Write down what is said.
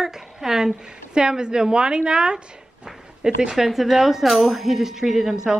And Sam has been wanting that. It's expensive though, so he just treated himself.